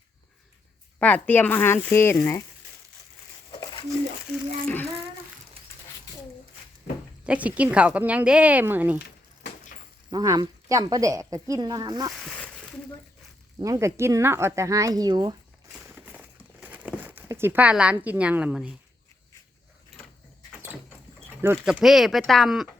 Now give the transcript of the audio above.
ป้าเตรียมอาหารเพลนะ จักสิกินข้าวกับหยังเด้มื้อนี้ น้องหำ จ้ำปลาแดกก็กินเนาะหำเนาะ กินเบิด หยังก็กินเนาะ ว่าแต่หายหิว จักสิพาหลานกินหยังล่ะมื้อนี้ รถกะเพไปตาม